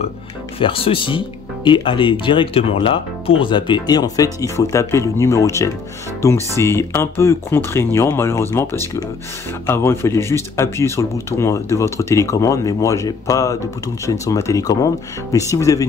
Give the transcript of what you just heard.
Faire ceci et aller directement là pour zapper. Et en fait, il faut taper le numéro de chaîne. Donc c'est un peu contraignant malheureusement parce que avant il fallait juste appuyer sur le bouton de votre télécommande, mais moi j'ai pas de bouton de chaîne sur ma télécommande. Mais si vous avez